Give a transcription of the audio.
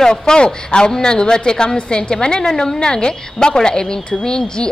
04. Abo munange bateekamu ssente banene nno. Munange bakola ebintu bingi.